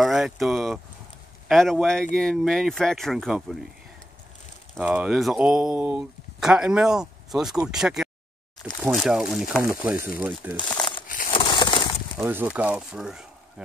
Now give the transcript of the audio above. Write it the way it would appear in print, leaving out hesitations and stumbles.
Are at the Attawaugan Manufacturing Company. There's an old cotton mill, so let's go check it out. To point out when you come to places like this, always look out for, you